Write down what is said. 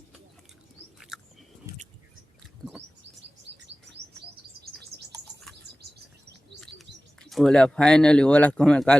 ઓલા finally ઓલા કમે કાલ.